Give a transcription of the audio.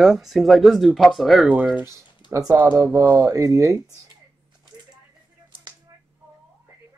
Seems like this dude pops up everywhere. That's out of 88.